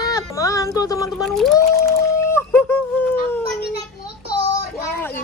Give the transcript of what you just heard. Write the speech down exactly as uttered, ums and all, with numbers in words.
Mantul teman-teman. Wuh. Aku lagi naik motor. Wah,